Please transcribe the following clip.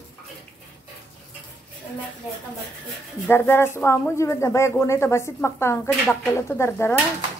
Dardaras mo, di ba nabayag unay ta basit maktang ka, di dakkel ito dardaras.